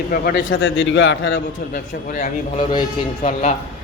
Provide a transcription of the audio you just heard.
প্রপার্টির সাথে দীর্ঘ 18 বছর ব্যবসা করে আমি ভালো রয়েছি ইনশাল্লাহ।